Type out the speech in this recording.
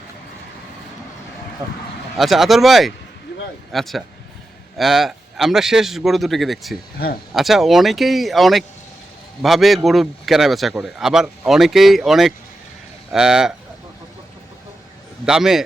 আচ্ছা আতর ভাই, আচ্ছা আমরা শেষ গরু দুটিকে দেখছি। হ্যাঁ। আচ্ছা, অনেকেই অনেকভাবে গরু কেনা বেচা করে, আবার অনেকেই অনেক দামে।